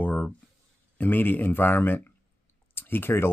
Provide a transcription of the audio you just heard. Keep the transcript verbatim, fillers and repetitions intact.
Immediate environment. He carried a